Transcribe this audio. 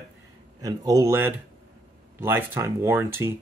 An OLED lifetime warranty.